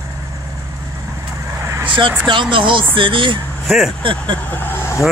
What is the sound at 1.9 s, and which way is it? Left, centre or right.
Speech, right.